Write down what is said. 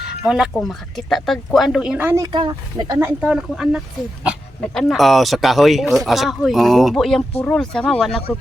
Mo na ko makakita tag kuan dong inani ka. Nag-ana in taon akong anak, sir. Nag-ana. Oh, sa kahoy. Oo, sa kahoy. Oo. Nahubo yang purol sama wala ko.